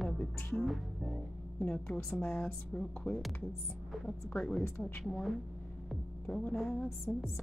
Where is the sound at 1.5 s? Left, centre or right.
Left.